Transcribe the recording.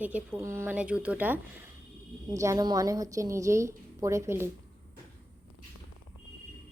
থেকে মানে জুতোটা যেন মনে হচ্ছে নিজেই পরে ফেলি।